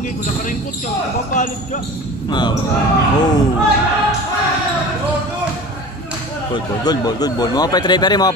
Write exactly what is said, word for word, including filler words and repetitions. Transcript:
Kung nakaringkot ka, mapapalit ka. Oh. Good ball, good ball, good ball. Mga pet referee, mga.